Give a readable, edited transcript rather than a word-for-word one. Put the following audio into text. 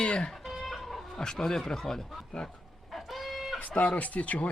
Аж тоді приходить. Так. В старості чогось.